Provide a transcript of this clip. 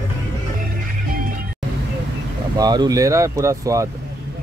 अब आरू ले रहा है पूरा स्वाद।